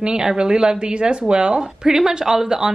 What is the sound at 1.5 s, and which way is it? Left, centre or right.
Speech, centre.